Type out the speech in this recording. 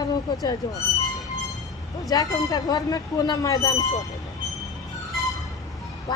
को चाहे जो तो जाके उनका घर में कोना मैदान कऽ देलक।